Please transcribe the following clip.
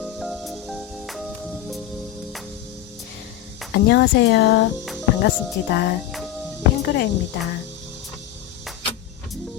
안녕하세요. 반갑습니다. 핑그레입니다.